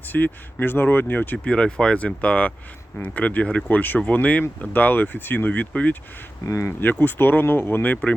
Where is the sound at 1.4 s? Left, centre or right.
Centre.